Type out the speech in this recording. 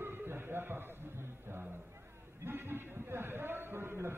Terga par L'équipe Terga.